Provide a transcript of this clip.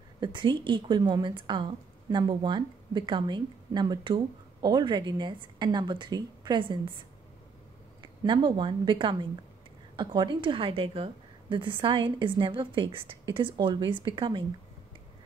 The three equal moments are number 1, becoming, number 2, all readiness, and number 3, presence. Number 1, becoming. According to Heidegger, the Dasein is never fixed, it is always becoming.